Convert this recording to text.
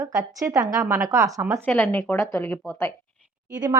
ఖచ్చితంగా మనకు ఆ సమస్యలన్నీ కూడా తొలగిపోతాయి. ఇది.